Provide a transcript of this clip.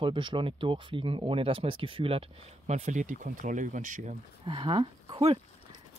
Voll beschleunigt durchfliegen, ohne dass man das Gefühl hat, man verliert die Kontrolle über den Schirm. Aha, cool.